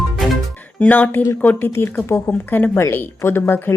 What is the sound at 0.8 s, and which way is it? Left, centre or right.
Speech, left.